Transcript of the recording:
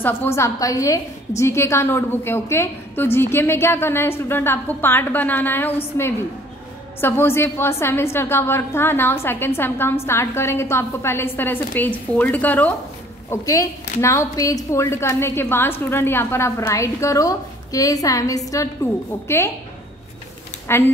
Suppose आपका ये GK का नोटबुक है, ओके, तो जीके में क्या करना है स्टूडेंट, आपको पार्ट बनाना है। उसमें भी सपोज ये फर्स्ट सेमेस्टर का वर्क था, now second same का हम स्टार्ट करेंगे, तो आपको पहले इस तरह से पेज फोल्ड करो, okay. Now page fold करने के बाद स्टूडेंट यहाँ पर आप राइट करो के semester 2, okay. And.